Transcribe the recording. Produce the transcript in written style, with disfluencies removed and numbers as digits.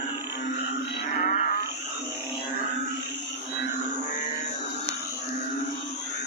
(no speech)